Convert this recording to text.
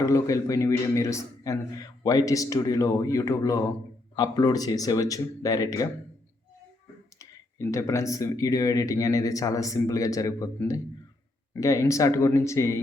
లోకి వెళ్ళిపోయిన వీడియో మీరు వైటీ స్టూడియోలో యూట్యూబ్లో అప్లోడ్ చేసేవచ్చు డైరెక్ట్గా. ఇంతే friends, video editing అనేది చాలా సింపుల్గా జరిగిపోతుంది. ఇంకా ఇన్షాట్ గురించి.